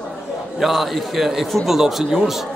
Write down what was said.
Jao, ich voetbalde op Sint-Joost.